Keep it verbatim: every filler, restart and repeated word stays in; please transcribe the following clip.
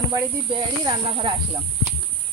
বাড়ি দিয়ে বেরিয়ে রান্নাঘরে আসলাম।